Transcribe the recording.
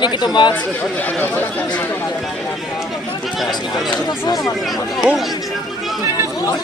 Και το μάτς.